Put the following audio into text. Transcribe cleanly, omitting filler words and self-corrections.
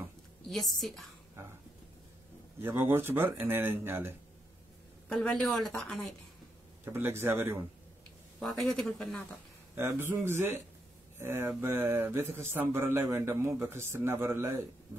Yesuusidha. የበጎች በር እኔ ነኝ አለ። Balballi hoolotaa ana jedhe. ክብር ለእግዚአብሔር ይሁን። Waaqayyootiif ulfinnaa ta'u. ብዙውን ጊዜ በቤተ ክርስቲያን በር ላይ ወይም ደግሞ በክርስትና በር ላይ።